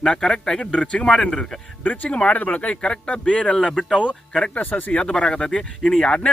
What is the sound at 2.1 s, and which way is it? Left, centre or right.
Speech, left.